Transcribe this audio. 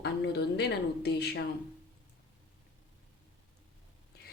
ಅನ್ನೋದೊಂದೇ ನನ್ನ ಉದ್ದೇಶ.